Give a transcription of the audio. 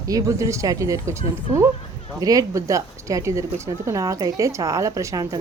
ఈ బుద్ధుడి స్టాట్యూ దగ్గరికి వచ్చినందుకు, గ్రేట్ బుద్ధ స్టాట్యూ దగ్గరికి వచ్చినందుకు నాకైతే చాలా ప్రశాంతంగా.